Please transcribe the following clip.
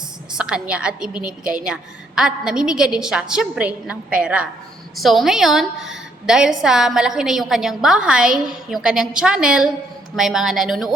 Sa kanya at ibinibigay niya. At namimigay din siya, syempre, ng pera. So ngayon, dahil sa malaki na yung kanyang bahay, yung kanyang channel, may mga nanonood.